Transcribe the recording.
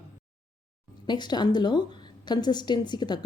Next అందులో కన్సిస్టెన్సీకి తగ్గ.